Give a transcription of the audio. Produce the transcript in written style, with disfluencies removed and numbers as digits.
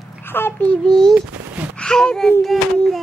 Hi, baby. Hi, baby.